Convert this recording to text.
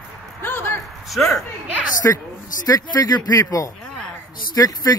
No, they're sure. Yeah. Stick figure people. Yeah. Stick figure.